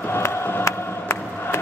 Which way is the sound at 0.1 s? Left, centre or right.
Left.